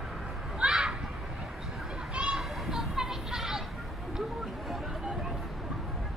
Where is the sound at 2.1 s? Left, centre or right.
Centre.